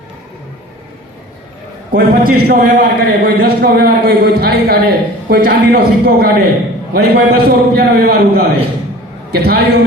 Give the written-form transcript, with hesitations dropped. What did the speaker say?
કોઈ 25નો વ્યવહાર કરે, કોઈ 10નો વ્યવહાર, કોઈ થાળી કાઢે, કોઈ ચાંદીનો સિક્કો કાઢે, વળી કોઈ 200 રૂપિયાનો વ્યવહાર ઉગાવે કે થાળીઓ.